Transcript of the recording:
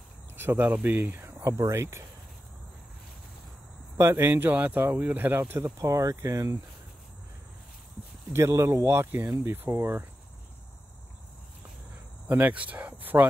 So that'll be a break. But Angel, I thought we would head out to the park and get a little walk in before the next front.